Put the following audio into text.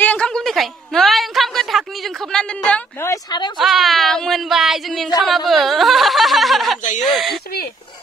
ओंखामखौ देखाय नै ओंखामखौ धाकनिजों खोबनानै दोनदों। नै सारायाव मोनबाय जोंनि ओंखामाबो। जायो।